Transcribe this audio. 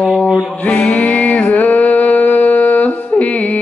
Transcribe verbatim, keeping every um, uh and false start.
Jesus, he.